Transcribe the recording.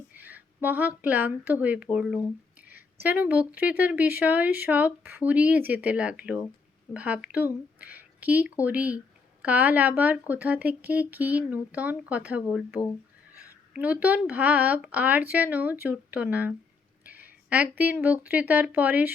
মহাক্লান্ত হয়ে পড়লুম, যেন বক্তৃতার বিষয় সব ফুরিয়ে যেতে লাগলো। ভাবতুম, কি করি, কাল আবার কোথা থেকে কি নূতন কথা বলবো। নূতন ভাব আর যেন জুটত না। একদিন বক্তৃতার পরে।